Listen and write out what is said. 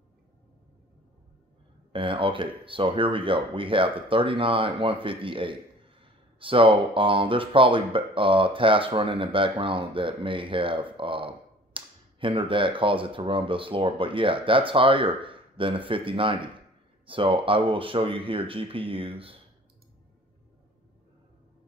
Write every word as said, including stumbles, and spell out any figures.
And okay, so here we go. We have the thirty-nine one fifty-eight. So um, there's probably uh, tasks running in the background that may have uh, hindered that, caused it to run a bit slower. But yeah, that's higher than the fifty ninety. So I will show you here G P Us.